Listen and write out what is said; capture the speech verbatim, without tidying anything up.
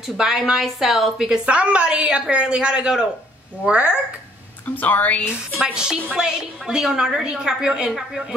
To by myself because somebody apparently had to go to work. I'm sorry. Like, she played Leonardo DiCaprio in